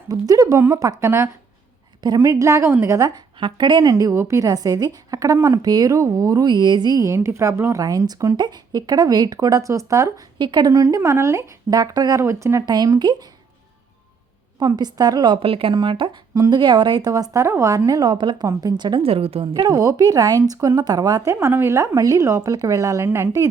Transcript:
బుద్ధుడి బొమ్మ పక్కన పిరమిడ్ లాగా ఉంది కదా, అక్కడేనండి ఓపీ రాసేది. అక్కడ మన పేరు, ఊరు, ఏజీ, ఏంటి ప్రాబ్లం రాయించుకుంటే ఇక్కడ వెయిట్ కూడా చూస్తారు. ఇక్కడ నుండి మనల్ని డాక్టర్ గారు వచ్చిన టైంకి పంపిస్తారు లోపలికి అనమాట. ముందుగా ఎవరైతే వస్తారో వారినే లోపలికి పంపించడం జరుగుతుంది. ఇక్కడ ఓపీ రాయించుకున్న తర్వాతే మనం ఇలా మళ్ళీ లోపలికి వెళ్ళాలండి. అంటే.